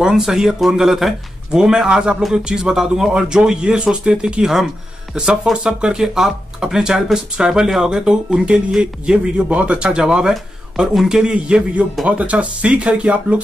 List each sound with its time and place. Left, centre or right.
0.0 s speech: centre
1.5 s speech: centre
5.9 s speech: centre
12.1 s speech: right